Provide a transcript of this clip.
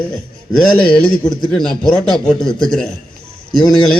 வேலையை எழுதி கொடுத்துட்டு நான் புரோட்டா போட்டு விற்றுக்கிறேன், இவனுங்களையும்.